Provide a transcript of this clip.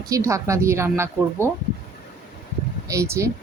কি ঢাকনা দিয়ে রান্না করব। এই যে।